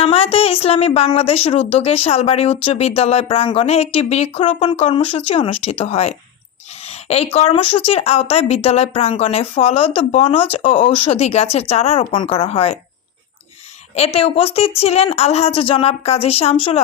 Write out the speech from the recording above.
জামায়াতে ইসলামী বাংলাদেশের উদ্যোগে শালবাড়ী উচ্চ বিদ্যালয় প্রাঙ্গণে একটি বৃক্ষরোপণ কর্মসূচি অনুষ্ঠিত হয়। এই কর্মসূচির আওতায় বিদ্যালয় প্রাঙ্গণে ফলদ, বনজ ও ঔষধি গাছের চারা রোপণ করা হয়। এতে উপস্থিত ছিলেন আলহাজ জনাব কাজী শামসুল।